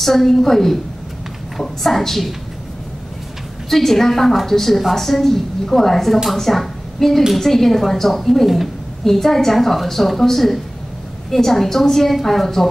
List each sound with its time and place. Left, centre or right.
0.0 s a woman's voice: centre
3.7 s a woman's voice: centre